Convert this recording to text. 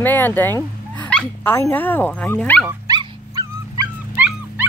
Demanding. I know, I know.